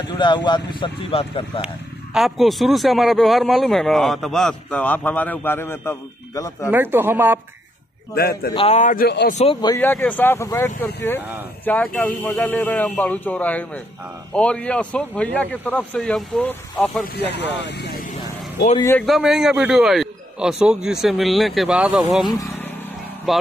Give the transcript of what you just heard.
जुड़ा हुआ आदमी सच्ची बात करता है। आपको शुरू से हमारा व्यवहार मालूम है ना? हाँ तो बस, तो आप हमारे बारे में तब गलत नहीं तो हम आप आज अशोक भैया के साथ बैठ करके चाय का भी मजा ले रहे हैं हम बाड़ू चौराहे में। और ये अशोक भैया के तरफ से ही हमको ऑफर किया गया है और ये एकदम यही है वीडियो आई। अशोक जी से मिलने के बाद अब हम।